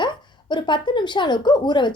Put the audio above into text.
ஒரு 10 நிமிஷம் அளவுக்கு ஊற வச்சு.